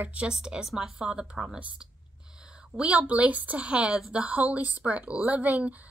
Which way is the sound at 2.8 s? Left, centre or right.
Right.